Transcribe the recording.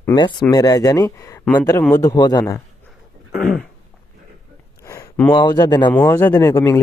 Mesmerise यानी मंत्रमुग्ध हो जाना। मुआवजा देना, मुआवजा देने को हम इंग्लिश।